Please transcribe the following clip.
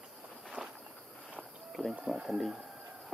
Kling khma thandi.